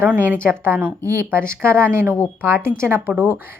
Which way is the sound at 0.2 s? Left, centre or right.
Right.